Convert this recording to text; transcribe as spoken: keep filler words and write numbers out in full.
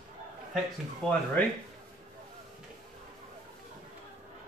Hex into binary.